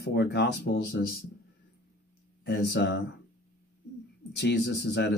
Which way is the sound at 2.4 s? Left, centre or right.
Left.